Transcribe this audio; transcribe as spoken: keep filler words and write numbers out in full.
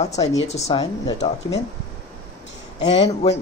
I needed to sign in the document. And when